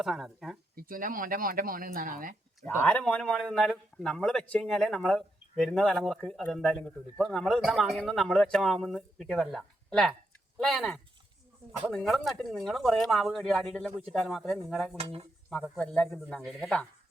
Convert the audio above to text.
സാധനം അത്. കിച്ചുവിന്റെ മോന്റെ മോന്റെ മോന് തിന്നാനാണേ. ആരെ മോന് മോന് തിന്നാലും നമ്മൾ വെച്ച് കഴിഞ്ഞാലേ നമ്മൾ വരുന്ന തലമുറക്ക് അതെന്തായാലും കിട്ടൂല. ഇപ്പൊ നമ്മൾ തിന്ന മാങ്ങയൊന്നും നമ്മൾ വെച്ച മാവെന്ന് കിട്ടിയതല്ല, അല്ലേ? അല്ലേ ഞാനേ? അപ്പൊ നിങ്ങളും നട്ട് നിങ്ങളും കുറെ മാവ് അടിയിലെല്ലാം കുഴിച്ചിട്ടാൽ മാത്രമേ നിങ്ങളുടെ കുഞ്ഞ് മക്കൾക്കും എല്ലാവർക്കും തിന്നാൻ കഴിയും കേട്ടാ.